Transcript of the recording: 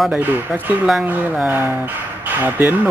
Đầy đủ các chức năng như là tiến.